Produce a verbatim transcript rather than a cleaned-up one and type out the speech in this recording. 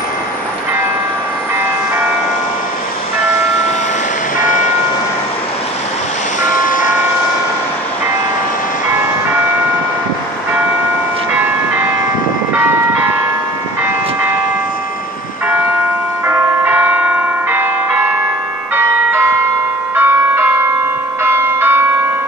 (no speech)